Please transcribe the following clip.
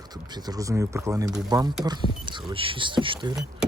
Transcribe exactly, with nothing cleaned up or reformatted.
Тут, я так розумію, приклеєний був бампер. сорок шість, сто чотири.